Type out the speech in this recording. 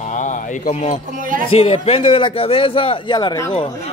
Ah, y como si depende de la cabeza, ya la regó.